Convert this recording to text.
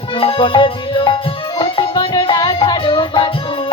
বলে দিল। কতিপন রাধার মাধুরী।